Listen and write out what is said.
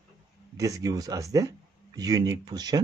This gives us the unique position.